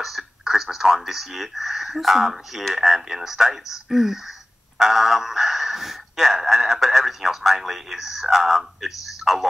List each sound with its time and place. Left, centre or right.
0.0 s speech: centre